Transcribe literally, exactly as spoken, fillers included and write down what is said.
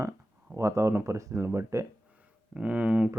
వాతావరణ పరిస్థితులను బట్టే.